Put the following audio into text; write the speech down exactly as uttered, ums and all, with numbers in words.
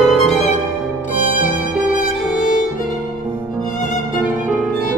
(no speech)